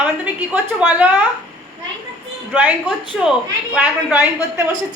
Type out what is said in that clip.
তুমি কি করছো বলো? ড্রয়িং করছো? ও এখন ড্রয়িং করতে বসেছে।